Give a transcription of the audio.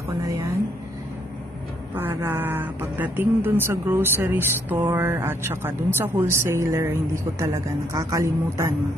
Ko na yan para pagdating dun sa grocery store at saka dun sa wholesaler, hindi ko talaga nakakalimutan.